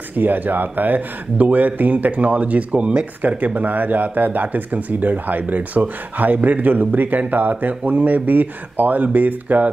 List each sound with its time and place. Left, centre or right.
0.2 s speech: right
3.2 s speech: right